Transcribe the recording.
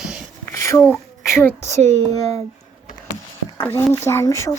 Çok kötüyüm. Granny gelmiş.